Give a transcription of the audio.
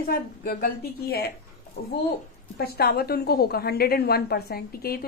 साथ गलती की है वो पछतावा तो उनको होगा 101%, ठीक है। ये तो।